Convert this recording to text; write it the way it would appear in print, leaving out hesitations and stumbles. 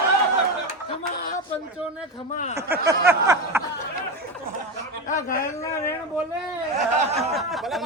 ખમા, આ પંચોને ખમા. આ ઘાયલના વેણ બોલે.